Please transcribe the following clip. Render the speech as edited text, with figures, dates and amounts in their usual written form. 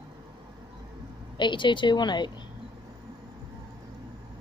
82218.